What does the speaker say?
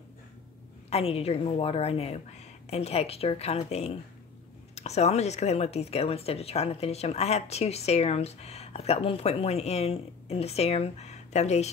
I need to drink more water, I know, and texture kind of thing. So I'm going to just go ahead and let these go instead of trying to finish them. I have two serums. I've got 1.1 in the serum foundation.